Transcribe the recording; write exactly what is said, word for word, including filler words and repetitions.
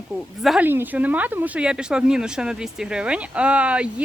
Взагалі нічого нема, тому що я пішла в мінус ще на двісті гривень. А, є.